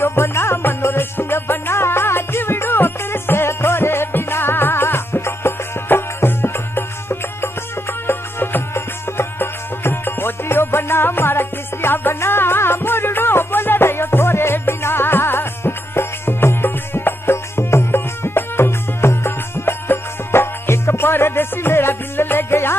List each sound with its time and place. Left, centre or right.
0.0 s music: left